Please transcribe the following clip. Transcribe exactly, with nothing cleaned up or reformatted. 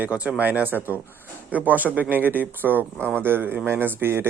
হচ্ছে মাইনাস এত। তো পশ্চাৎ বেগ নেগেটিভ, সো আমাদের মাইনাস ভি এটা।